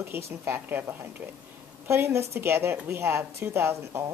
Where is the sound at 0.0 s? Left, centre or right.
Right.